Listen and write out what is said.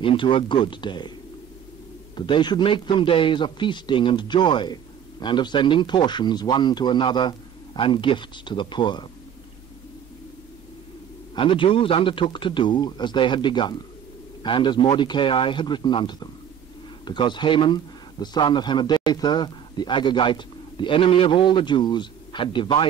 Into a good day, that they should make them days of feasting and joy, and of sending portions one to another, and gifts to the poor. And the Jews undertook to do as they had begun, and as Mordecai had written unto them, because Haman, the son of Hammedatha, the Agagite, the enemy of all the Jews, had devised.